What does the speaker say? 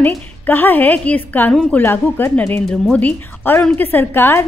ने कहा है कि इस कानून को लागू कर नरेंद्र मोदी और उनकी सरकार।